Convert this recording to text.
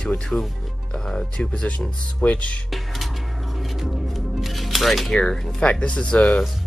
To a two position switch right here. In fact, this is a